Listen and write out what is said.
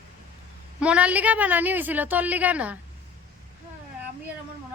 মোনার লিগা বানানি হয়েছিল, তোর লিগা না। হ্যাঁ, আমি আর আমার।